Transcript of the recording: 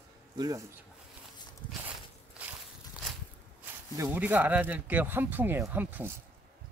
일로 와주세요. 근데 우리가 알아야 될 게 환풍이에요. 환풍.